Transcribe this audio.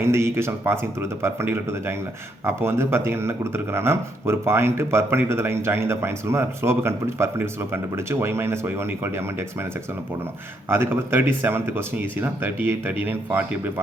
The equation passing through the perpendicular to the join. அப்போ வந்து பார்த்தீங்கன்னா என்ன கொடுத்துருக்காங்கன்னா, ஒரு point perpendicular to the line join the point சொல்லும்போது ஸ்லோப் கண்டுபிடிச்சி, பர்பண்டிகுலர் ஸ்லோப் கண்டுபிடிச்சி y minus y1 equal m x minus x1 போடணும். அதுக்கப்புறம் 37th question easy தான். 38, 39, 40 எப்படி.